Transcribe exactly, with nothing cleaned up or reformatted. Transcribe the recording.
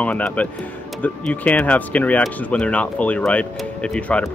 On that, but the, you can have skin reactions when they're not fully ripe if you try to.